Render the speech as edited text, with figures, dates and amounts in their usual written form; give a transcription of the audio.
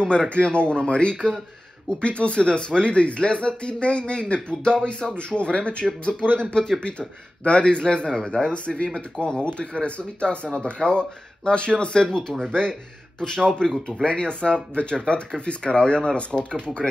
Мераклия много на Марийка, опитвал се да я свали, да излезнат и не, не подава и сега дошло време, че за пореден път я пита. Дай да излезнем, бе, дай да се видиме, такова много те харесвам. И та се надахала, нашия на седмото небе, почнал приготовления, са вечерта такъв изкарал я на разходка покрай.